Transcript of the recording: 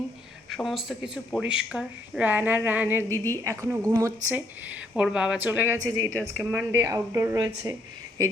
সমস্ত কিছু পরিষ্কার। রায়ান আর রায়ানের দিদি এখনও ঘুমোচ্ছে, ওর বাবা চলে গেছে, যেহেতু আজকে মানডে আউটডোর রয়েছে।